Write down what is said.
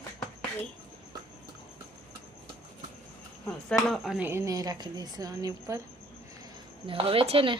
મસાલો અને એને રાખી દઈશું આની ઉપર. અને હવે છે ને.